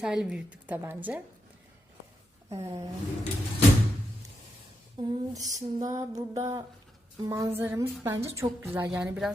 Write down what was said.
Yeterli büyüklükte bence. Onun dışında burada manzaramız bence çok güzel. Yani biraz